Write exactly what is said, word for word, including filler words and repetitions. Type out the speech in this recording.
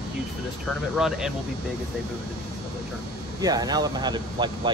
Huge for this tournament run and will be big as they move into the N C double A tournament. Yeah, and Alabama had a, like like.